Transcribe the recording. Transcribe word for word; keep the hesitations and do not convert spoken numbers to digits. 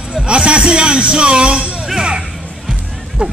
Asase yɛ nso.